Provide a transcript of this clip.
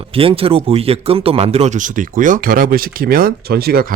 비행체로 보이게끔 또 만들어 줄 수도 있고요. 결합을 시키면 전시가